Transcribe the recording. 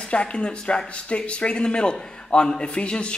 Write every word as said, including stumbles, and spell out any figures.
Straight in the, straight, straight in the middle on Ephesians.